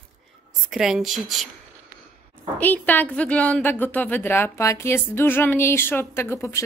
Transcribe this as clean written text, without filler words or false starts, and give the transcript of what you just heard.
skręcić. I tak wygląda gotowy drapak. Jest dużo mniejszy od tego poprzedniego.